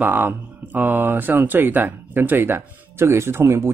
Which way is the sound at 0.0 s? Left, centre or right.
Right.